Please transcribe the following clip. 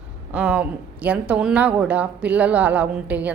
ఎంత ఉన్నా కూడా పిల్లలు అలా ఉంటే.